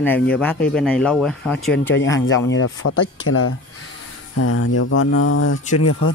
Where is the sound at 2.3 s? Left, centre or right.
Left.